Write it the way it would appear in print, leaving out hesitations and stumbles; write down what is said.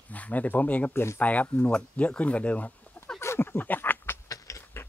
แม้แต่ผมเองก็เปลี่ยนไปครับ หนวดเยอะขึ้นกว่าเดิมครับ